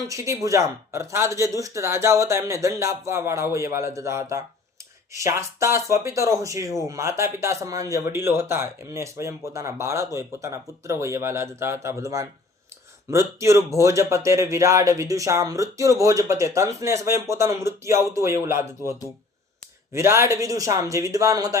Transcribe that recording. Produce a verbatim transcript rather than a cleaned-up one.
ક્ષિતિભુજામ, અર્થાત જે દુષ્ટ રાજાઓ હતા એમને દંડ આપવા વાળા હોય એવા લાદતા હતા. શાસ્તા સ્વપિતરો શિશુ, માતા પિતા સમાન જે વડીલો હતા એમને સ્વયં પોતાના બાળક હોય, પોતાના પુત્ર હોય એવા લાદતા હતા ભગવાન. મૃત્યુર્ભોજપતેર વિરાડ વિદુષા, મૃત્યુર્ભોજપતે, કંસને સ્વયં પોતાનું મૃત્યુ આવતું હોય એવું લાગતું હતું. વિરાટ વિદુષામ, જે વિદ્વાન હતા.